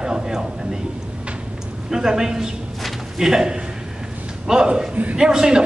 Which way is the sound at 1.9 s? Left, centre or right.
Centre.